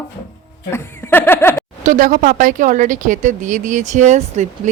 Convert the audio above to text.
তো দেখো পাপাইকে অলরেডি খেতে দিয়ে দিয়েছে। সিম্পলি।